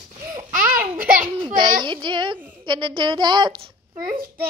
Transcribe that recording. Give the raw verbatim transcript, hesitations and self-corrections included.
And breakfast. Are you do gonna do that? First.